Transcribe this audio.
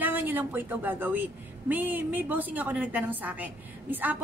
Kailangan nyo lang po ito gagawin. May bossing ako na nagtanong sa akin, Miss Apple,